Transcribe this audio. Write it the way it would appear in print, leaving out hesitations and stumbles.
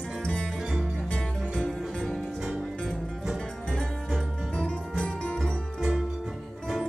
(no speech)